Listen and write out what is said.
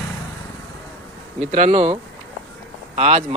मित्रांनो, आज.